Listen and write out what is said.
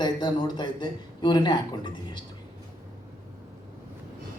ಇದ್ದ, ನೋಡ್ತಾ ಇದ್ದೆ, ಇವರನ್ನೇ ಹಾಕ್ಕೊಂಡಿದ್ದೀವಿ ಅಷ್ಟೇ.